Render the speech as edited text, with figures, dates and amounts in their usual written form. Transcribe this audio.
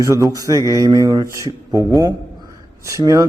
그래서 녹색 에이밍을 보고 치면.